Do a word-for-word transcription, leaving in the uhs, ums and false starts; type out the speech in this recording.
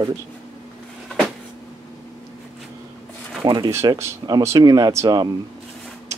Quantity six. I'm assuming that's um,